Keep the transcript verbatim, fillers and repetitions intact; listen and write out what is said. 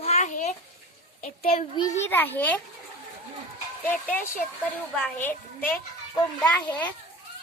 आहे, येथे विहीर आहे, तेथे शेतकरी उभा आहे, तिथे कोंबडा आहे.